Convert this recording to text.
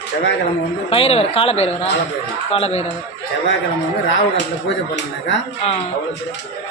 செவ்வாய்க்கிழமை வந்து பைரவர், காலபைரவரா? காலபைரவர். காலபைரவர். செவ்வாய்க்கிழமை வந்து ராகு காலத்தில் பூஜை பண்ணினாக்கா அவ்வளோ சிறப்பு.